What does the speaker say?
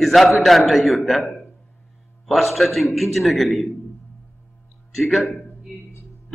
इजाफी time चाहिए होता है फॉर स्ट्रेचिंग, खींचने के लिए, ठीक है।